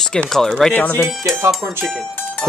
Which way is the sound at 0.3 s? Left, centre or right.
Centre.